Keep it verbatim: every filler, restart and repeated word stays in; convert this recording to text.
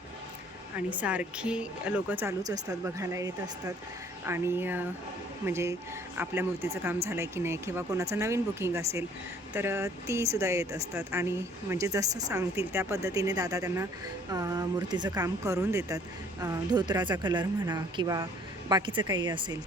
आणि सारखी लोकं चालूच असतात, बघायला येत असतात. आणि अ, म्हणजे आपल्या मूर्तीचं काम झालं आहे की नाही किंवा कोणाचं नवीन बुकिंग असेल तर अ, तीसुद्धा येत असतात. आणि म्हणजे जसं सांगतील त्या पद्धतीने दादा त्यांना अ, मूर्तीचं काम करून देतात. अ, धोतराचा कलर म्हणा किंवा बाकीचं काही असेल.